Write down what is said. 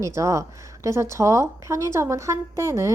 이죠. 그래서 저 편의점은 한때는.